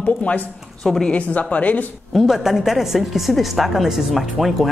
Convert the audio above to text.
Um pouco mais sobre esses aparelhos. Um detalhe interessante que se destaca nesse smartphone com